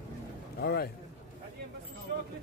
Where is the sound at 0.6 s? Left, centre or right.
Left.